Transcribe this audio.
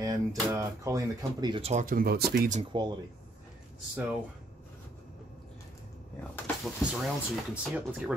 And calling the company to talk to them about speeds and quality. So, yeah, let's flip this around so you can see it. Let's get rid